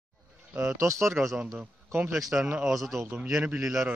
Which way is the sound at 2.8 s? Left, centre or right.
Centre.